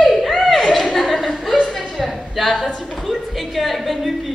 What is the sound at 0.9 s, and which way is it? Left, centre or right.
Chuckle, centre.